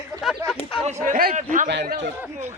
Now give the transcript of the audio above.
এই।